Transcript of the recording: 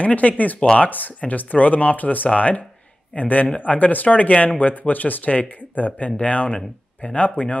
I'm going to take these blocks and just throw them off to the side. And then I'm going to start again with, let's just take the PenDown and pen up. We know